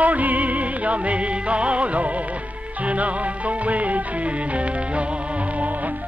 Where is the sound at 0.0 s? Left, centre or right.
Right.